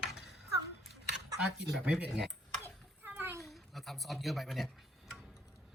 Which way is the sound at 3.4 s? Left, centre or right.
Centre.